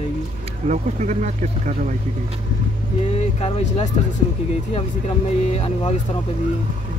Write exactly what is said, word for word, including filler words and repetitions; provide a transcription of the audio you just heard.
लवकुश नगर में आज कैसी कार्रवाई की गई? ये कार्रवाई जिला स्तर से शुरू की गई थी, अब इसी क्रम में ये अनुभाग स्तरों पर भी।